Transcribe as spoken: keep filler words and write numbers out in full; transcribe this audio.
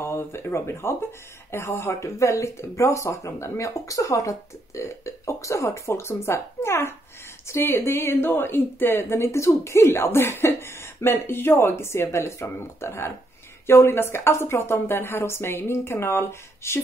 Av Robin Hobb. Jag har hört väldigt bra saker om den, men jag har också hört att också hört folk som såhär, nja. Så det, det är ändå inte, den är inte tokhyllad. Men jag ser väldigt fram emot den här. Jag och Lina ska alltså prata om den här hos mig i min kanal.